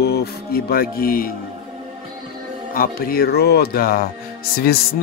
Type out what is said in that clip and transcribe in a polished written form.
И богинь. А природа с весной.